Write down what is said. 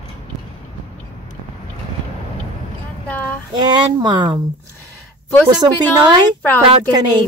And Mom. Pusong Pinoy, proud Canadian.